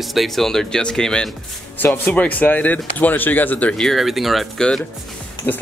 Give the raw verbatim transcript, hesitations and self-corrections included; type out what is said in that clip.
Slave cylinder just came in. So I'm super excited. Just want to show you guys that they're here. Everything arrived good. The